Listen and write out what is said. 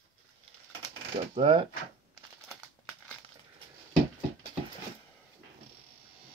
Got that.